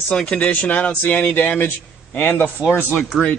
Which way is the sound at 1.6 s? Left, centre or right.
Left.